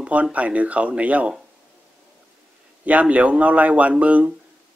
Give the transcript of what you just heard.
ၽွၼ်းၽၢႆႇၼိူဝ်ၶဝ်ၼႆယဝ်ႉ။ ယၢမ်းလဵဝ် ငဝ်းလၢႆးဝၢၼ်ႈမိူင်း